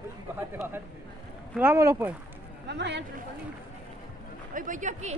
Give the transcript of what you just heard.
Bájate, bájate. Vámonos pues. Vamos allá al trampolín. Hoy voy yo aquí.